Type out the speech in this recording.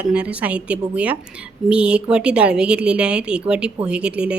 लागणारे साहित्य बघूया. मी एक वाटी डाळवे घेतलेले आहेत, एक वाटी पोहे घेतलेले.